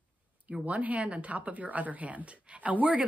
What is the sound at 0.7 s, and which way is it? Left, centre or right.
A woman's voice, right.